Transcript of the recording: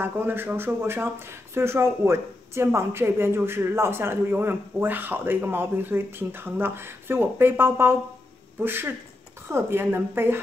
打工的时候受过伤，所以说我肩膀这边就是落下了，就永远不会好的一个毛病，所以挺疼的。所以我背包包不是特别能背。